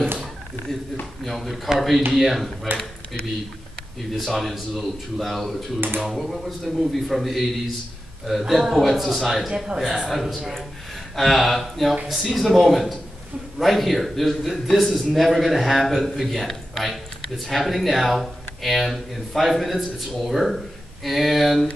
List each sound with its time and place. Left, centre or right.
1.2 s speech: centre
4.1 s speech: centre